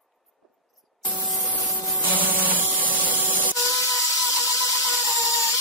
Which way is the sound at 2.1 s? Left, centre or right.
Right.